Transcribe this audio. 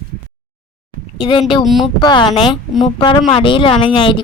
ഇതെന്റെ ഉമ്മുപ്പ ആണ്. ഉമ്മുപ്പയുടെ മടിയിലാണ് ഞാൻ.